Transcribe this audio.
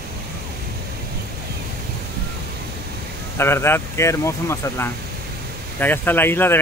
La verdad, qué hermoso Mazatlán. Y allá está la isla de